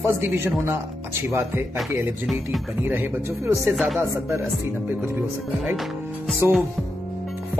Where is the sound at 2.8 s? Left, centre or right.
Right.